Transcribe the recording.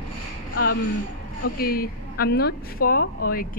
Okay, I'm not for or against.